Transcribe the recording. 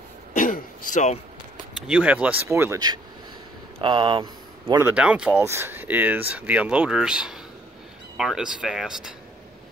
So you have less spoilage. One of the downfalls is the unloaders aren't as fast.